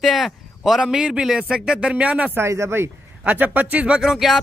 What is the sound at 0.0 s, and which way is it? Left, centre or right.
A man's voice, centre.